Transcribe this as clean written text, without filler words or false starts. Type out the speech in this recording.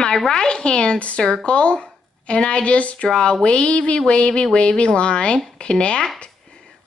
My right hand circle, and I just draw a wavy, wavy, wavy line, connect.